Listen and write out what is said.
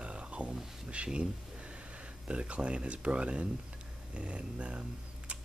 Home machine that a client has brought in, and